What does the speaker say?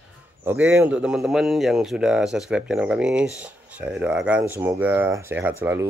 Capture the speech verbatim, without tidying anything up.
Oke, untuk teman-teman yang sudah subscribe channel kami, saya doakan semoga sehat selalu.